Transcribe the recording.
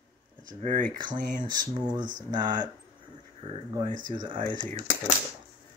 It's a very clean, smooth knot for going through the eyes of your pole.